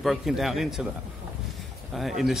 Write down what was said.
Broken down into that in this.